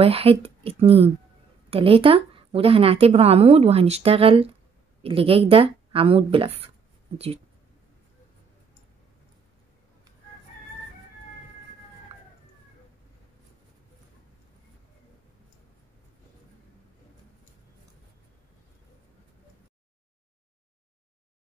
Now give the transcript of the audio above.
1 2 3، وده هنعتبره عمود، وهنشتغل اللي جاي ده عمود بلفة.